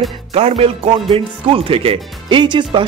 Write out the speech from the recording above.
Carmel convent school থেকে। HS pass.